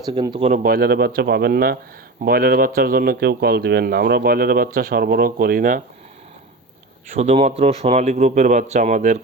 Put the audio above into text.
কিন্তু কোনো ব্রয়লারের বাচ্চা পাবেন না। ব্রয়লারের বাচ্চার জন্য কেউ কল দিবেন না, আমরা ব্রয়লারের বাচ্চা সরবরাহ করি না। শুধুমাত্র সোনালী গ্রুপের বাচ্চা আমাদের।